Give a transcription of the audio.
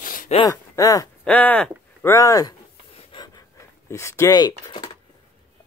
Run! Escape!